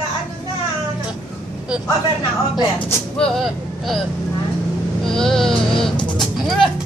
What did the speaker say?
Ano na? Over na, over.